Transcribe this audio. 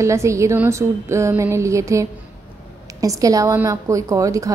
अल्लाह से ये दोनों सूट मैंने लिए थे। इसके अलावा मैं आपको एक और दिखा।